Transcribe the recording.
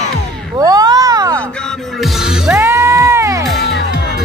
오! 왜?